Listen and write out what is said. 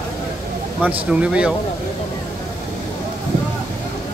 मानसि दंलै बैयाव।